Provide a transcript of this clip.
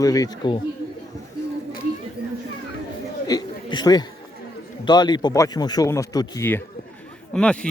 Левицького. І пішли далі і побачимо, що у нас тут є. У нас є.